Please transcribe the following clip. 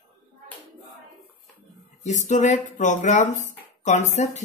Stored programs concept.